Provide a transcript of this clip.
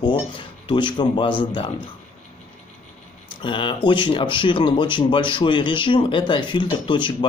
По точкам базы данных. Очень обширным, очень большой режим — это фильтр точек.